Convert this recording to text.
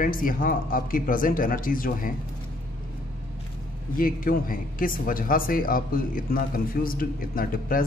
Friends, यहाँ आपकी present energies जो हैं ये क्यों हैं, किस वजह से आप इतना कंफ्यूज्ड, इतना डिप्रेस्ड।